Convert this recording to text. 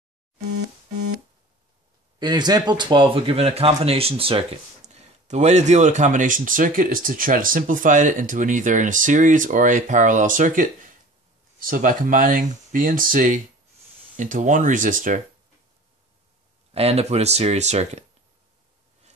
In example 12, we're given a combination circuit. The way to deal with a combination circuit is to try to simplify it into either in a series or a parallel circuit. So by combining B and C into one resistor, I end up with a series circuit.